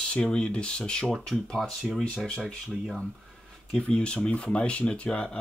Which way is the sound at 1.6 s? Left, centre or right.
Centre.